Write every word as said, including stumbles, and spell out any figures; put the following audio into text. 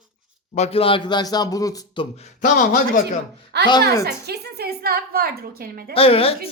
Bakın arkadaşlar, bunu tuttum. Tamam, hadi bakalım. Açayım mı? Arkadaşlar, Tahmin et. kesin sesli harf vardır o kelimede. Evet. Mümkün.